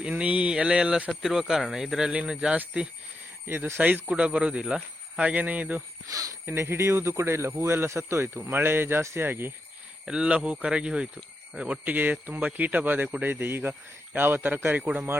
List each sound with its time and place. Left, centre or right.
0.0 s speech: right
1.1 s speech: centre
3.4 s speech: right
4.1 s speech: centre
6.1 s speech: right
6.4 s speech: right
8.4 s speech: right
10.1 s speech: centre
11.9 s speech: right